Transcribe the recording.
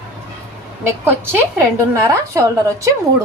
Neck వచ్చి 2.5, shoulder వచ్చి 3.